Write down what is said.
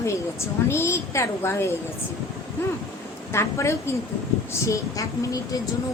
হয়ে গেছে, অনেকটা রোগা হয়ে গেছে। তারপরেও কিন্তু সে 1 মিনিটের জন্য।